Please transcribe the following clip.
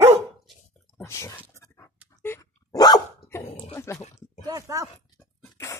Chết tao.